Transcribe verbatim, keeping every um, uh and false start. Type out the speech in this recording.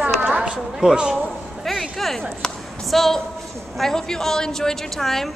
Push. Very good. So I hope you all enjoyed your time.